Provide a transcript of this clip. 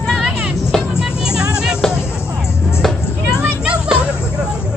You know what? No.